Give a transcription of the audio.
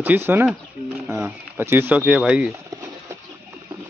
2500 ना? हाँ, 2500 की है भाई।